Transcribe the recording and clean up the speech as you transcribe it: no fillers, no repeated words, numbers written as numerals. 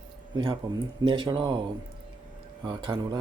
นี่ครับผม Natural Canola.